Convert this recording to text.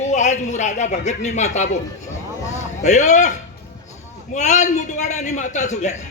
આજ હું રાજા ભગતની માતા બોલ ભયો, હું આજ મુડવાડાની માતા છું લે.